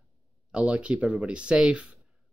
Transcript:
Allah keep everybody safe.